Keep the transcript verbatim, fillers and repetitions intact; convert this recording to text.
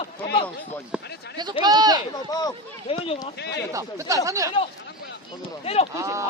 선우랑 주환이. 계속 가. 대현이 형. 됐다, 됐다, 산우야. 때려. 때려. 그렇지.